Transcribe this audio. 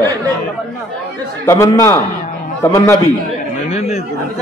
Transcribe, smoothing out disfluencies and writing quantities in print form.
तमन्ना, तमन्ना भी।